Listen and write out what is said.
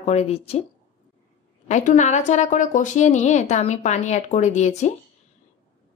করে দিচ্ছি। একটু নাড়াচাড়া করে কষিয়ে নিয়ে তা আমি পানি অ্যাড করে দিয়েছি।